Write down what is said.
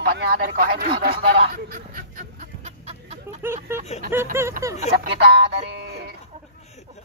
Umpannya dari Koheni, saudara-saudara. Siap kita dari.